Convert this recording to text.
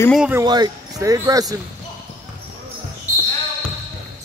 Keep moving, White. Stay aggressive.